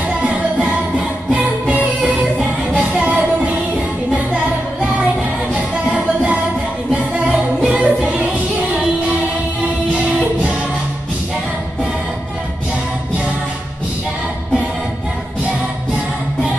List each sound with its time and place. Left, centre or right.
0.2 s music: centre
2.7 s music: centre
5.5 s music: centre